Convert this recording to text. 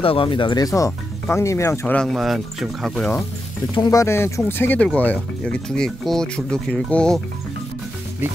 다고 합니다. 그래서 빵님이랑 저랑만 지금 가고요. 통발은 총 3개 들고 와요. 여기 2개 있고 줄도 길고.